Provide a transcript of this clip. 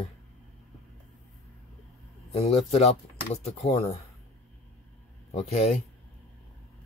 And lift it up with the corner. Okay?